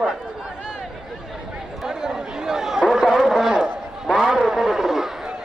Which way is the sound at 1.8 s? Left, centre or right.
Centre.